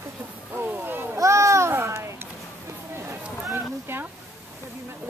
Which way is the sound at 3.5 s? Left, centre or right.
Right.